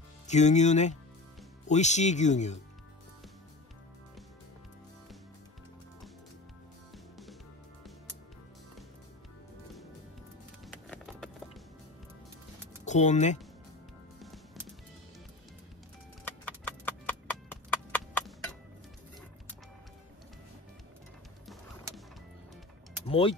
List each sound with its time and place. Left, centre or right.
0.3 s speech: left
10.6 s music: centre
12.8 s speech: left
16.3 s clip-clop: centre
23.0 s vehicle: centre